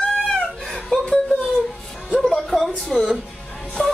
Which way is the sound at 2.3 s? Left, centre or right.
Centre.